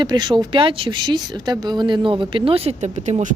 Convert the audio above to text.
Ти прийшов в 5 чи в 6, в тебе вони нове підносять, тебе ти можеш.